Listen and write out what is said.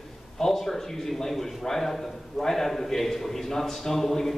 Paul starts using language right out of the gates where he's not stumbling.